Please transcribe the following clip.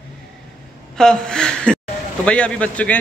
हाँ। तो भैया अभी बज चुके हैं।